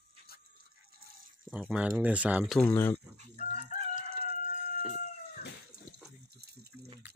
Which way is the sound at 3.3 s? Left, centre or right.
Left.